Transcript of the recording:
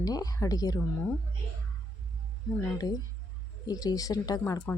ಅಡುಗೆ ರೂಮು ನೋಡಿ, ಈಗ ರೀಸೆಂಟಾಗಿ ಮಾಡ್ಕೊಂಡು.